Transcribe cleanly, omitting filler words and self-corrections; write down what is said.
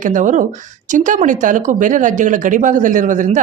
ಎಂದ ಅವರು, ಚಿಂತಾಮಣಿ ತಾಲೂಕು ಬೇರೆ ರಾಜ್ಯಗಳ ಗಡಿಭಾಗದಲ್ಲಿರುವುದರಿಂದ.